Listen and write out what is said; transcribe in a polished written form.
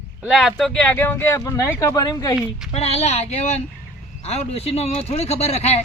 એટલે આ તો કે આગેવાન કે પણ નહીં ખબર એમ કહી. પણ હાલે આગેવાન, આ ડોશીનો થોડી ખબર રખાય.